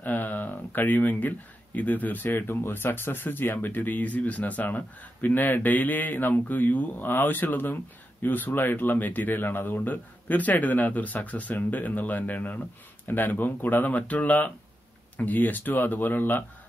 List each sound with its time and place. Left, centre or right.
0.0 s speech: left